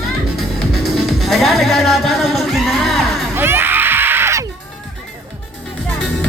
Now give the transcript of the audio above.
Ayan, naglalaban ang mag-ina.